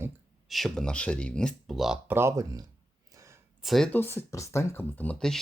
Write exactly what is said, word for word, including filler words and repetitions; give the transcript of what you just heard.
Щоб наша рівність була правильною. Це є досить простенька математична.